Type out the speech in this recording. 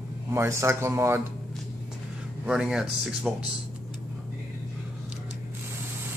My Cyclone mod running at 6 volts.